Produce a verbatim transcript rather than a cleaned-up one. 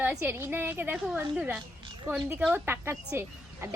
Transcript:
আছে। আর ইনায়াকে দেখো বন্ধুরা, কোন দিকে ও তাকাচ্ছে। আর।